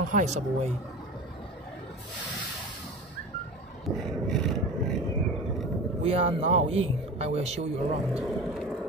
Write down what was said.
Shanghai subway. We are now in. I will show you around.